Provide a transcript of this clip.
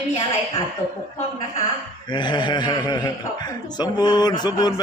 มีอะไรขาดตกบกพร่องนะคะ งานนี้ขอบคุณทุกคน สมบูรณ์ สมบูรณ์.